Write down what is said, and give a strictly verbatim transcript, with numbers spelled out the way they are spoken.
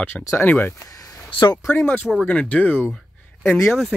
So anyway, so pretty much what we're gonna do, and the other thing